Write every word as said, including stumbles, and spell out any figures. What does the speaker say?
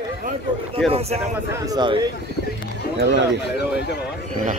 Quiero, tú sabes. Mira aquí. Mira.